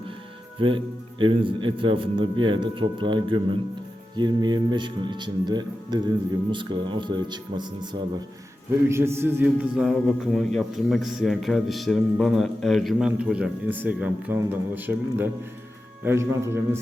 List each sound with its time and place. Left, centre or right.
0.6 s a man's voice: right